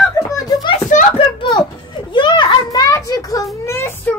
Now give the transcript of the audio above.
Soccer ball, Dubai soccer ball. You're a magical mystery.